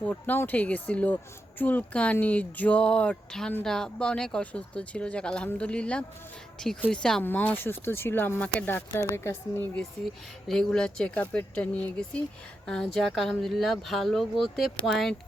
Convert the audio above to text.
ফোটনা উঠে গেছিলো, চুলকানি, জ্বর, ঠান্ডা, বা অনেক অসুস্থ ছিল। যাক আলহামদুলিল্লাহ ঠিক হয়েছে। আম্মা অসুস্থ ছিল, আম্মাকে ডাক্তারের কাছে নিয়ে গেছি, রেগুলার চেক আপেরটা নিয়ে গেছি। যাক আলহামদুলিল্লাহ ভালো বলতে পয়েন্ট।